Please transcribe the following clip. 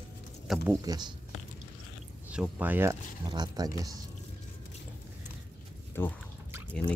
tebu guys, supaya merata guys. Tuh ini.